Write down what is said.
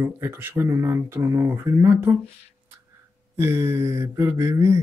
Eccoci qua in un altro nuovo filmato per dirvi.